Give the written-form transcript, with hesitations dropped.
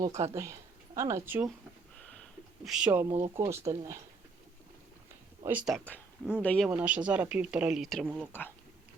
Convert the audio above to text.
Молока дає. А на цю все молоко остальне. Ось так. Ну, дає вона ще зараз 1,5 літри молока.